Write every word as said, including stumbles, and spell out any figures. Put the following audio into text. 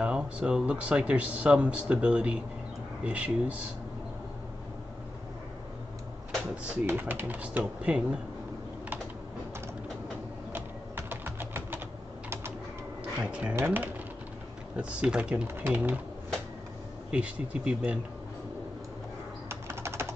So it looks like there's some stability issues. Let's see if I can still ping. I can. Let's see if I can ping H T T P bin.